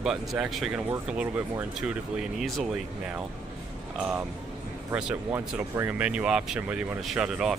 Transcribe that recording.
Button's actually going to work a little bit more intuitively and easily now. Press it once, it'll bring a menu option whether you want to shut it off.